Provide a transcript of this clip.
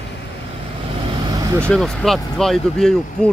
Još jednom sprat 2 i dobijaju puno.